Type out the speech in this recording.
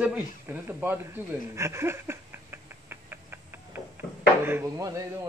Ih, ternyata badut juga ini. Baru bagaimana ya dong?